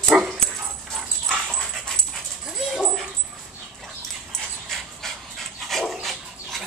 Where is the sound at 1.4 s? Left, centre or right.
Centre.